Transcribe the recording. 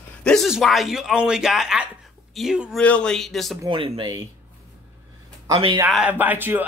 This is why you only got... You really disappointed me. I mean, I invite you.